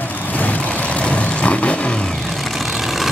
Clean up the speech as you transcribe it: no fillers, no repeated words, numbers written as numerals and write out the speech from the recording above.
(no speech)